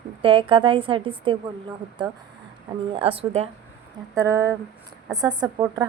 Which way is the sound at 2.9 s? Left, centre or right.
Right.